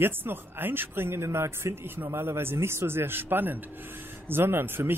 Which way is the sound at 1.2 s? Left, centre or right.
Right.